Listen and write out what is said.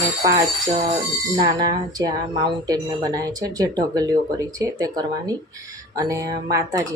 પાંચ નાના જે આ માઉન્ટેન મેં બનાવે છે, જે ઢગલીઓ કરી છે તે કરવાની અને માતાજી.